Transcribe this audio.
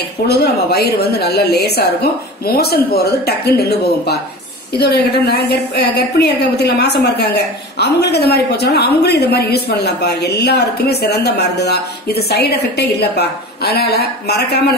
பொழுதும் நம்ம வயிறு வந்து நல்லா லேசா இருக்கும், மோஷன் போறது டக்குன்னு நின்று போகும்பா. இதோட கேட்டோம்னா கர்ப்பிணியா இருக்காங்க பார்த்தீங்களா, மாசமா இருக்காங்க, அவங்களுக்கு இந்த மாதிரி போச்சாலும் அவங்களும் இந்த மாதிரி யூஸ் பண்ணலாம்ப்பா. எல்லாருக்குமே சிறந்த மருந்து தான் இது, சைடு எஃபெக்டே இல்லப்பா. அதனால மறக்காம.